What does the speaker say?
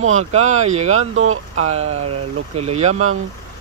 Estamos acá llegando a lo que le llaman